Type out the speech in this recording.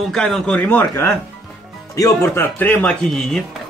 Un camion con rimorca, eh? Io ho portato tre macchinini.